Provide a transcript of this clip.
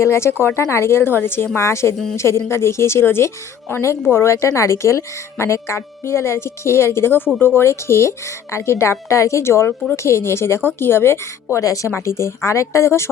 গাছে কটা নারকেল ধরেছে। মা সেদিনকার দেখিয়েছিল যে অনেক বড় একটা নারকেল, মানে কাঠবিড়ালে আর কি খেয়ে আর কি দেখো ফুটো করে খেয়ে আর কি ডাবটা আর কি জল পুরো খেয়ে নিয়েছে। দেখো কীভাবে পড়ে আছে মাটিতে। আর একটা দেখো।